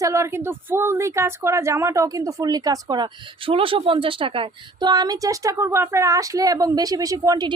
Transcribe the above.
সালোয়ার কিন্তু ফুললি কাজ করা, জামাটাও কিন্তু ফুললি কাজ করা, 1650 টাকায়। তো আমি চেষ্টা করব আপনারা আসলে এবং বেশি বেশি কোয়ান্টিটি।